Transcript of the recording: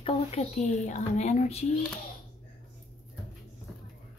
Take a look at the energy.